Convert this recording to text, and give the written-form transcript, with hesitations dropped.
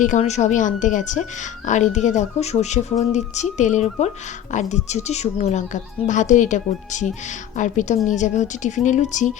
এই কারণে সবই আনতে গেছে। আর এদিকে দেখো সর্ষে ফোড়ন দিচ্ছি তেলের ওপর, আর দিচ্ছি হচ্ছে শুকনো লঙ্কা। ভাতের এটা করছি। আর প্রীতম নিয়ে যাবে হচ্ছে টিফিনে লুচি।